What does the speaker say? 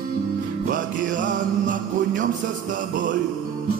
В океан окунемся с тобой.